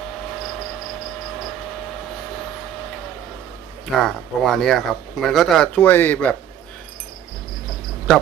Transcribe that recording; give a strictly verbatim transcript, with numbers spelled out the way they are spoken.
อ่า ประมาณนี้ครับ มันก็จะช่วยแบบ จับ